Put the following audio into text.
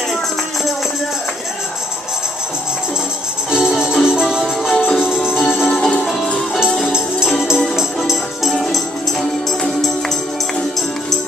Margaritaville together, yeah!